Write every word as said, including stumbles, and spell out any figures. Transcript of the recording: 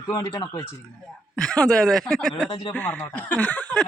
എനിക്ക് വേണ്ടിയിട്ടാണ് ഒക്കെ വെച്ചിരിക്കുന്നത്. അതെ അതെ. എഴുപത്തഞ്ച് രൂപ മറന്നോട്ടാ.